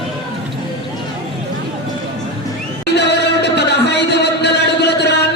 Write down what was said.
ఐదవ రౌండ్ 1500 అడుగుల దూరాన్ని.